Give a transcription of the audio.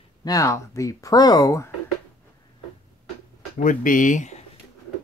Now, the pro would be